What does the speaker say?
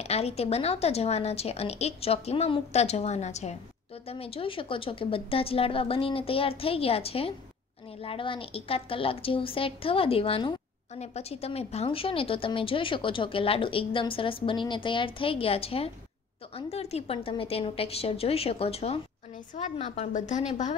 આ રીતે બનાવતા જવાના છે અને એક ચોકીમાં મૂકતા જવાના છે. તો તમે જોઈ શકો છો કે બધા જ લાડવા બનીને તૈયાર થઈ ગયા છે અને લાડવાને એકાદ કલાક જેવું સેટ થવા દેવાનું અને પછી તમે ભાંગશો ને તો તમે જોઈ શકો છો કે લાડુ એકદમ સરસ બનીને તૈયાર થઈ ગયા છે. તો અંદરથી પણ તમે તેનું ટેક્સચર જોઈ શકો છો અને સ્વાદમાં પણ બધાને ભાવે.